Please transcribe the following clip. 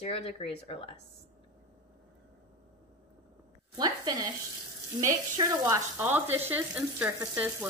0 degrees or less. When finished, make sure to wash all dishes and surfaces with